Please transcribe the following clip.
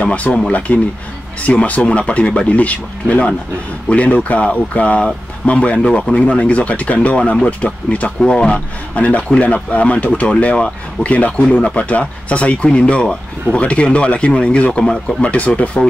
Masomo, lakini sio masomo, unapata imebadilishwa. Tumeelewana? Ulienda uka mambo ya ndoa, kuna wengine wanaingizwa katika ndoa, wanaambiwa nitakuoa, anaenda kule ama utaolewa. Ukienda kule unapata sasa hii ni ndoa, uko katika hiyo ndoa, lakini unaingizwa kwa mateso tofauti.